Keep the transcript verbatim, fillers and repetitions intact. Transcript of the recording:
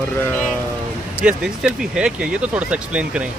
और यस, देसी सेल्फी है क्या, ये तो थोड़ा सा एक्सप्लेन करें।